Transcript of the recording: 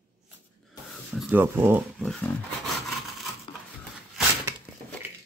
Let's do a pull. Which one?